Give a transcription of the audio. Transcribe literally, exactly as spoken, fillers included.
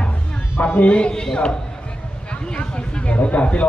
บัดนี้นะครับ หลังจากที่เรา